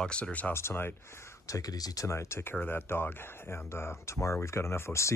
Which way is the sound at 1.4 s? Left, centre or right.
Left.